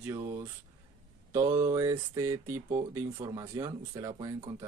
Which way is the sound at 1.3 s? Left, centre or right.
Centre.